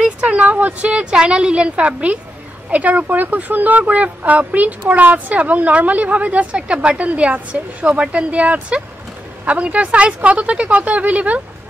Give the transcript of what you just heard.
ফ্যাব্রিক্সটার নাম হচ্ছে China linen fabric. এটার উপরে খুব সুন্দর করে প্রিন্ট করা আছে এবং নর্মালি ভাবে জাস্ট একটা বাটন দেওয়া আছে, শো বাটন দেওয়া আছে। এবং এটার সাইজ কত থেকে কত অ্যাভেলেবেল?